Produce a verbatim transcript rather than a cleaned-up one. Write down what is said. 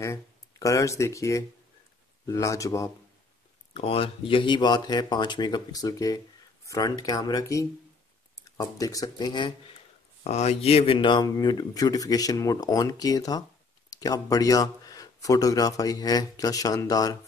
है। कलर्स देखिए, लाजवाब। और यही बात है पाँच मेगापिक्सल के फ्रंट कैमरा की। आप देख सकते हैं आ, ये बिना beautification mode on किए था। क्या बढ़िया फोटोग्राफ आई है, क्या शानदार।